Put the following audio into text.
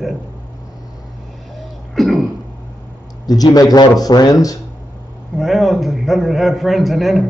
Did you make a lot of friends? Well, it's better to have friends than enemies.